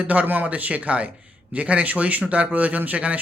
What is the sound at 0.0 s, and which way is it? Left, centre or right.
A man's voice, right.